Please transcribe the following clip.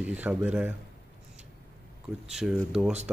की खबर है। कुछ दोस्त।